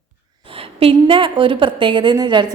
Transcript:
പിന്നെ ഒരു പ്രത്യേകത എന്ന് വിചാരിച്ചാൽ.